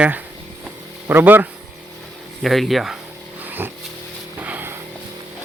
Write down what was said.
બરોબર, જોઈ લ્યો.